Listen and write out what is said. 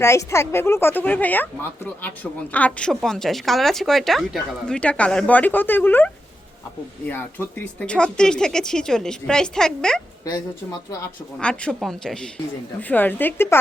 Price থাকবে এগুলো কত করে ভাইয়া? মাত্র 850। 850। কালার আছে কয়টা? দুইটা কালার। দুইটা কালার। বডি কত এগুলোর? আপু, 36 থেকে 36 থেকে 46। প্রাইস থাকবে? প্রাইস হচ্ছে মাত্র 850। 850। ডিজাইনটা দেখতে।